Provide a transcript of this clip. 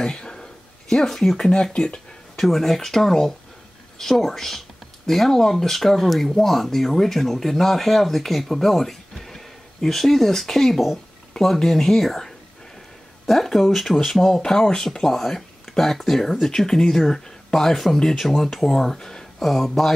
If you connect it to an external source. The Analog Discovery 1, the original, did not have the capability. You see this cable plugged in here. That goes to a small power supply back there that you can either buy from Digilent or buy.